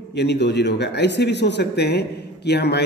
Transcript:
यानी 2 0 होगा। ऐसे भी सोच सकते हैं कि यहाँ।